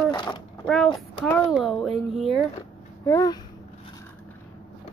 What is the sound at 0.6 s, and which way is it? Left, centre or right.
Speech, centre.